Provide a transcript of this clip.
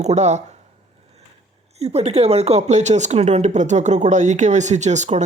కూడా ఇప్పటికే వరకు అప్లై చేసుకున్నటువంటి ప్రతి ఒక్కరు కూడా ఈకేవైసీ చేసుకోవడం.